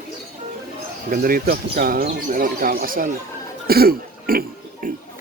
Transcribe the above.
Ganda rito, pagka ano, merong ikakasal.